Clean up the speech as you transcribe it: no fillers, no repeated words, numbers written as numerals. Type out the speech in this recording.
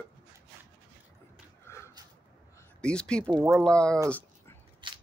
These people realize.